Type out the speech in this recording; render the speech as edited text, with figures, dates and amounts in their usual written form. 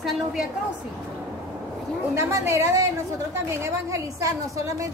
Los Vía Crucis. Una manera de nosotros también evangelizar, no solamente.